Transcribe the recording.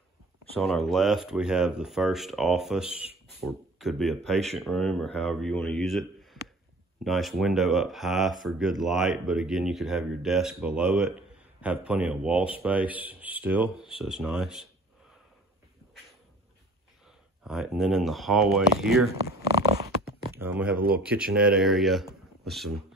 So on our left, we have the first office, or could be a patient room, or however you want to use it. Nice window up high for good light, but again, you could have your desk below it. Have plenty of wall space still, so it's nice. All right, and then in the hallway here, we have a little kitchenette area with some